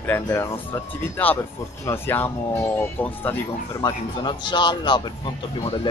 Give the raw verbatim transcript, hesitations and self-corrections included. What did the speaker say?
Riprendere la nostra attività. Per fortuna siamo stati confermati in zona gialla, per quanto abbiamo delle